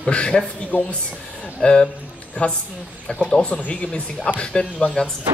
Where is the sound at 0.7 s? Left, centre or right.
Left.